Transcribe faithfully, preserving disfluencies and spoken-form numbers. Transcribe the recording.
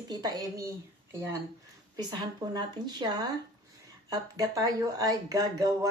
Tita Emmy. Ayan. Pisahan po natin siya. At tayo ay gagawa.